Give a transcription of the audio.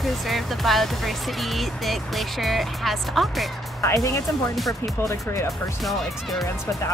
Preserve the biodiversity that Glacier has to offer. I think it's important for people to create a personal experience with the